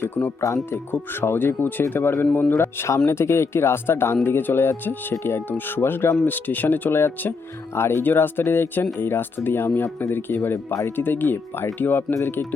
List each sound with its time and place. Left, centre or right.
0.0 s speech: left
0.4 s speech: left
1.2 s speech: left
3.1 s speech: left
6.2 s speech: left